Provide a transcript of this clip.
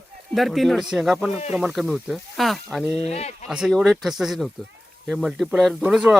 दर 3 एवढं शेंगा पण प्रमाण कमी होतं आणि असं एवढे ठसठशीत नव्हतं. हे मल्टीप्लायर दोनच वेळा.